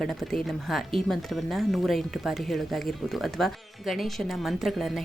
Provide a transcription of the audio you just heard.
ಗಣಪತಿ ನಮಃ ಈ ಮಂತ್ರವನ್ನು 108 ಬಾರಿ ಹೇಳೋದಾಗಿರ್ಬೋದು, ಅಥವಾ ಗಣೇಶನ ಮಂತ್ರಗಳನ್ನು.